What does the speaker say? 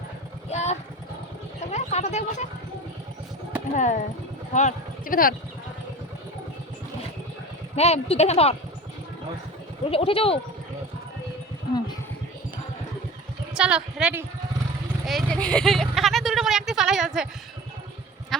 তারপরে পাটা দেখ বসে। হ্যাঁ, ধর, চেপে ধর। হ্যাঁ, তুই দেখে ধর। উঠে যাও। চলো, রেডি। এই যে কানে দুটো করে একটি পালাই যাচ্ছে।